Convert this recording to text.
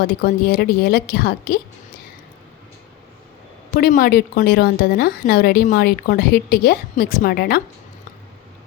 ಅದಕ್ಕೊಂದು 2 ಏಲಕ್ಕಿ ಹಾಕಿ ಪುಡಿ ಮಾಡಿ ಇಟ್ಕೊಂಡಿರೋ ಅಂಥದ್ದನ್ನು ನಾವು ರೆಡಿ ಮಾಡಿ ಇಟ್ಕೊಂಡು ಹಿಟ್ಟಿಗೆ ಮಿಕ್ಸ್ ಮಾಡೋಣ.